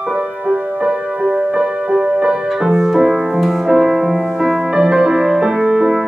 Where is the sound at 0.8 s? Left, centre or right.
Centre.